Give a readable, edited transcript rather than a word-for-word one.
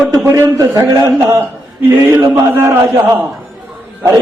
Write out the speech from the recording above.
शेवटपर्यंत सगळ्यांना येईल माझा राजा. अरे.